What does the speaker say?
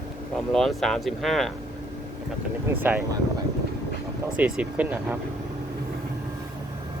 ความร้อน 35 นะครับตอนนี้เพิ่งใส่ ต้อง 40 ขึ้นนะครับ